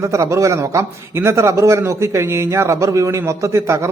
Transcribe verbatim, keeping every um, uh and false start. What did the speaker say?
ഇന്നത്തെ റബ്ബർ വില നോക്കാം. ഇന്നത്തെ റബ്ബർ വില നോക്കിക്കഴിഞ്ഞു കഴിഞ്ഞാൽ റബ്ബർ വിപണി മൊത്തത്തിൽ തകർന്നു.